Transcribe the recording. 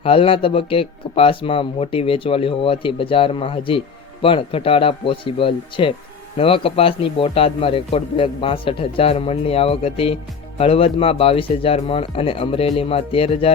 હાલના તબક્કે કપાસમાં મોટી વેચવાલી હોવાથી બજારમાં હજી પણ ઘટાડા પોસિબલ છે. નવા કપાસની બોટાદમાં રેકોર્ડ બ્રેક 62,000 મણની આવક હતી. હળવદમાં 22,000 મણ અને અમરેલીમાં 13,000.